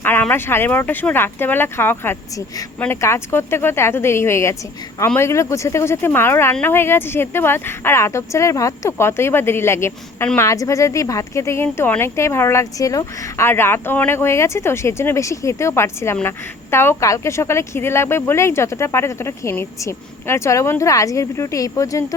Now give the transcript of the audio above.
আর আমরা 12:30টার সময় রাত্রেবেলা খাওয়া খাচ্ছি, মানে কাজ করতে করতে এত দেরি হয়ে গেছে। আমার এগুলো গোছাতে গোছাতে মারও রান্না হয়ে গেছে সেদ্ধ ভাত, আর আতপ চালের ভাত তো কতই বা দেরি লাগে। আর মাছ ভাজা দিয়ে ভাত খেতে কিন্তু অনেকটাই ভালো লাগছিলো। আর রাতও অনেক হয়ে গেছে তো সেজন্য বেশি খেতেও পারছিলাম না, তাও কালকে সকালে খিদে লাগবে বলে যতটা পারে ততটা খেয়ে নিচ্ছি। আর চলো বন্ধুরা, আজকের ভিডিওটি এই পর্যন্ত।